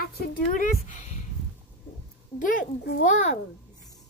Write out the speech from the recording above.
To do this, get gloves.